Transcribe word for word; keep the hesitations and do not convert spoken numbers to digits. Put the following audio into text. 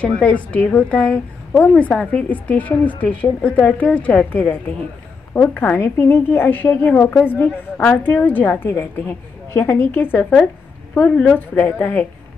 पर स्टे होता है और मुसाफिर स्टेशन स्टेशन उतरते और चढ़ते रहते हैं और खाने पीने की अशिया के हॉकर्स भी आते और जाते रहते हैं, यानी कि सफ़र पुरलुत्फ़ रहता है।